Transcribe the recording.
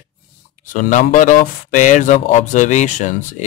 So number of pairs of observations